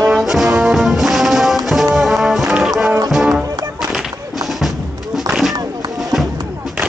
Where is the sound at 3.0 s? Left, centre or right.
Centre.